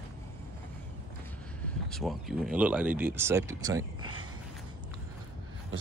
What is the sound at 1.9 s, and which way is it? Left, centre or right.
Speech, centre.